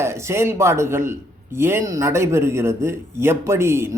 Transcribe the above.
செயல்பாடுகள் ஏன் நடைபெறுகிறது, எப்படி?